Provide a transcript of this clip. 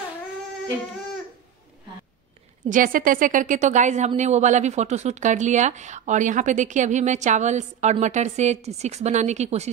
जैसे तैसे करके तो गाइज हमने वो वाला भी फ़ोटोशूट कर लिया। और यहाँ पे देखिए अभी मैं चावल और मटर से 6 बनाने की कोशिश।